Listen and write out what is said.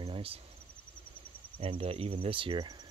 Nice. And even this here,